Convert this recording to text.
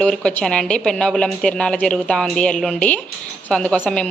ఊరికి వచ్చానండి. పెన్నోబులం తిరునాళ్ళ జరుగుతూ ఉంది ఎల్లుండి. సో అందుకోసం మేము